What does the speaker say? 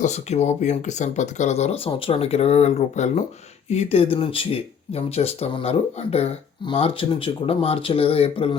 Sukhibhava, PM Kisan పథకాల ద్వారా సంవత్సరానికి 20,000 రూపాయలను ఈ తేదీ నుంచి జమ చేస్తామన్నారు. అంటే మార్చి నుంచి కూడా, మార్చి లేదా ఏప్రిల్.